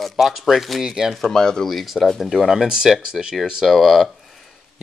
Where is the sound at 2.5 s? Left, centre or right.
Centre.